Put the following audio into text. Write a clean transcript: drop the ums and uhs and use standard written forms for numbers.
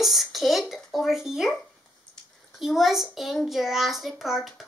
This kid over here, he was in Jurassic Park.